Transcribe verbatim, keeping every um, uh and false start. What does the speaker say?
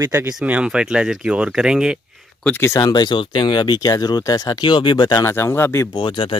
अभी तक इसमें हम फर्टिलाइज़र की और करेंगे। कुछ किसान भाई सोचते होंगे अभी क्या ज़रूरत है। साथियों अभी बताना चाहूँगा, अभी बहुत ज़्यादा।